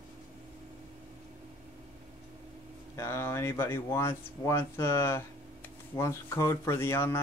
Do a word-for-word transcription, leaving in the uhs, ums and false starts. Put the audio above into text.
I don't know anybody wants wants uh wants code for the online.